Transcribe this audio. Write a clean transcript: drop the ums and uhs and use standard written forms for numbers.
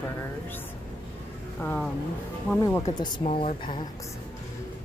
Burgers. Let me look at the smaller packs.